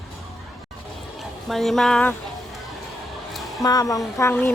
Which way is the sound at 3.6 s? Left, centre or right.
Centre.